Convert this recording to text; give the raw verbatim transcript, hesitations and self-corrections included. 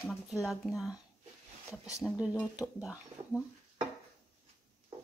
Mag-vlog na. Tapos nagluluto ba? No?